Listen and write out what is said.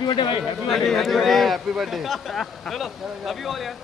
Happy birthday. Happy birthday. चलो, love you all यार।